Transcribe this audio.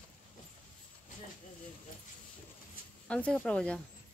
Anshika Prabhuja.